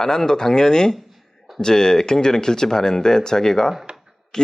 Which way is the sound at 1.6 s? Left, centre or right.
Centre.